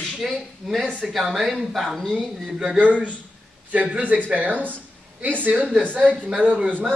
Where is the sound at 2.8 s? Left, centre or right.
Right.